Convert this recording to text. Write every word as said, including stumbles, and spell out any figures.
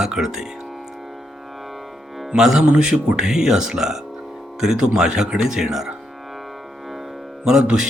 कळते. माझा मनुष्य कुठेही असला तरी तो माझ्याकडेच येणार. मला दुष्.